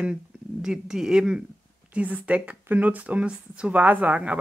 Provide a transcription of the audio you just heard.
Die eben dieses Deck benutzt, um es zu wahrsagen. Aber